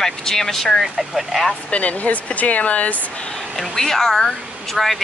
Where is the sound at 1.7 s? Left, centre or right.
Left.